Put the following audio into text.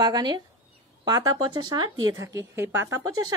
বাগানের পাতা পচা সার দিয়ে থাকি। এই পাতা পচা সার।